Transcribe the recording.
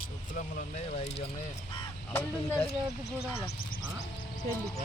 ఉప్పులమ్మలు ఉన్నాయి, అవి ఉన్నాయి. పెళ్ళి ఉందంట గూడాల. పెళ్ళి.